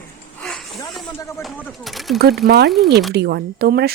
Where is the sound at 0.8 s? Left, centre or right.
Centre.